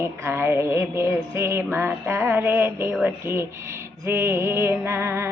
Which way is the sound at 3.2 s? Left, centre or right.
Right.